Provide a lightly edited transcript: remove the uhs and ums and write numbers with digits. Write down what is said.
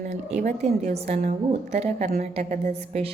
ಇವತ್ತಿನ ದಿವಸ ನಾವು ಉತ್ತರ ಕರ್ನಾಟಕದ ಸ್ಪೆಷಲ್.